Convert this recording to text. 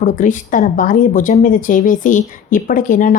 ఇప్పుడు క్రిష్ తన భార్య భుజం మీద చేవేసి, ఇప్పటికైనా.